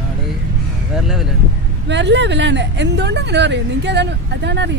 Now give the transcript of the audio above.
വേറെ ലെവലാണ്. വേറെ ലെവലാണ്. എന്തുകൊണ്ട് അങ്ങനെ പറയുന്നത്? എനിക്ക് അതാണ് അറിയാം.